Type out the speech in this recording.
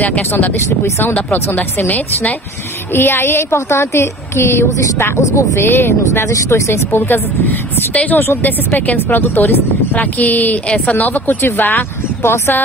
A questão da distribuição, da produção das sementes, né? E aí é importante que os governos, né, as instituições públicas estejam junto desses pequenos produtores para que essa nova cultivar possa